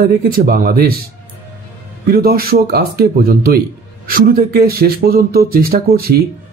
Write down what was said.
রেখেছে বাংলাদেশ। প্রিয় দর্শক, আজকে পর্যন্তই। শুরু থেকে শেষ পর্যন্ত চেষ্টা করছি।